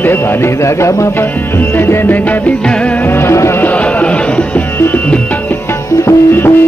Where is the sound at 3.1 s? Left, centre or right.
Left.